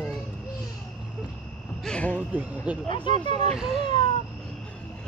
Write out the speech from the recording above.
Oh, good. I got that on video.